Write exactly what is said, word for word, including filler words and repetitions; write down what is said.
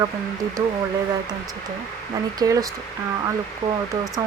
ಬಂದಿದ್ದು ಒಳ್ಳೆಯದಾಯ್ತು ಅನಿಸುತ್ತೆ. ನನಗೆ ಕೇಳಿಸ್ತು ಆ ಲುಕ್ಕು, ಅದು.